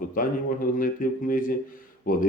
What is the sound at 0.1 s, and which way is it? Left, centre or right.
Speech, left.